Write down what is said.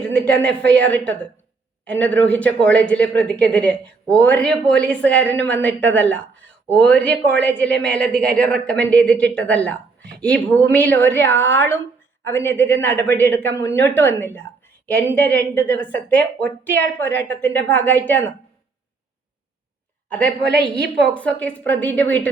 ഇരുന്നിട്ടാണ് FIR ഇട്ടത്. എന്നെ ദ്രോഹിച്ച കോളേജിലെ പ്രതിക്കെതിരെ ഒരു പോലീസുകാരനും വന്നിട്ടതല്ല, ഒരു കോളേജിലെ മേലധികാരി റെക്കമെൻഡ് ചെയ്തിട്ടിട്ടതല്ല. ഈ ഭൂമിയിൽ ഒരാളും അവനെതിരെ നടപടിയെടുക്കാൻ മുന്നോട്ട് വന്നില്ല. എന്റെ 2 ദിവസത്തെ ഒറ്റയാൾ പോരാട്ടത്തിന്റെ ഭാഗമായിട്ടാണ്. അതേപോലെ ഈ പോക്സോ കേസ് പ്രതിന്റെ വീട്ടിൽ.